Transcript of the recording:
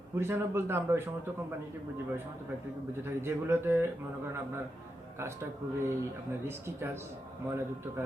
পরিচালনা বলতে আমরা ওই সমস্ত কোম্পানিকে বুঝি বা ওই সমস্ত ফ্যাক্টরিকে বুঝে থাকি যেগুলোতে মনে করেন আপনার কাজটা খুবই আপনার রিস্কি কাজ, ময়লাযুক্ত কাজ।